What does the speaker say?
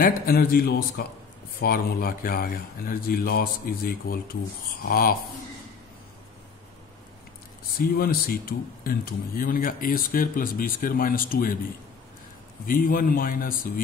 Net energy loss का formula क्या आ गया? Energy loss is equal to half C1 C2 into में ये बन गया a square plus b square minus 2ab, V1 minus.